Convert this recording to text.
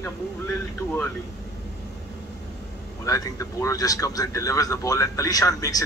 A move a little too early. Well, I think the bowler just comes and delivers the ball, and Alishan makes